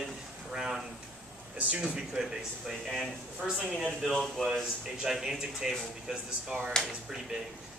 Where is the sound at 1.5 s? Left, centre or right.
Right.